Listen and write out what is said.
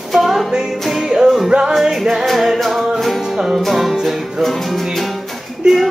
ฟ้าไม่มีอะไรแน่นอนถ้ามองจากตรงนี้เดี๋ยว